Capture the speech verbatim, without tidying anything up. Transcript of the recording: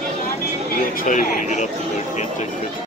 I will tell you when you get up there, though, you can't take pictures.